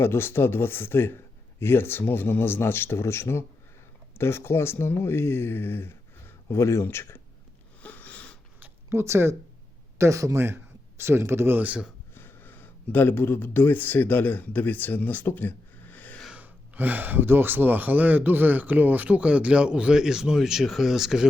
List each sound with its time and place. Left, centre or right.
0.0 s a man's voice: left
7.8 s sniff: centre
8.9 s speech: right
12.1 s speech: left
16.3 s speech: right; by 21.2 s centre